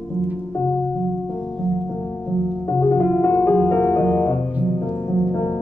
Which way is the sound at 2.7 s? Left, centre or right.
Left.